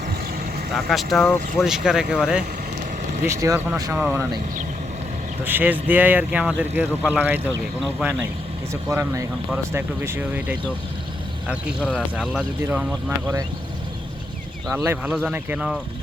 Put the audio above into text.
তো আকাশটাও পরিষ্কার একেবারে, বৃষ্টি হওয়ার কোনো সম্ভাবনা নেই। তো সেচ দিয়েই আর কি আমাদেরকে রোপা লাগাইতে হবে, কোনো উপায় নাই, কিছু করার নাই। এখন খরচটা একটু বেশি হবে, এটাই তো আর কি করার আছে। আল্লাহ যদি রহমত না করে তো আল্লাহ ভালো জানে কেন।